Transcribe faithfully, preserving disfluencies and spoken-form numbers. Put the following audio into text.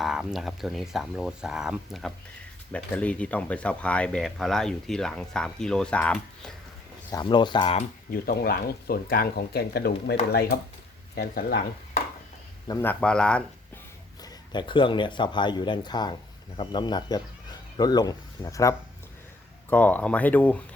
ามนะครับตัวนี้สามโลสามนะครับ แบตเตอรี่ที่ต้องไปสะพายแบกภาระอยู่ที่หลังสามกิโลสาม สามโลสามอยู่ตรงหลังส่วนกลางของแกนกระดูกไม่เป็นไรครับ แกนสันหลัง น้ำหนัก balance แต่เครื่องเนี่ยสะพายอยู่ด้านข้างนะครับ น้ำหนักจะ ลดลงนะครับ ก็เอามาให้ดู